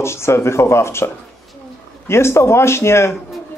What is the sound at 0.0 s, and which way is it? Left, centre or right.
Speech, left.